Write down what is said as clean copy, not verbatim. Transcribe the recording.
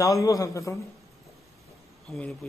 चावल की कटोरी।